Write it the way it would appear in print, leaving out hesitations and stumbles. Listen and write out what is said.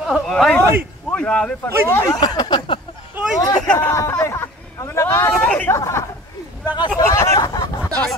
Ay! Uy! Grabe, Uy! Uy! Grabe! Ang lakas! Ang lakas!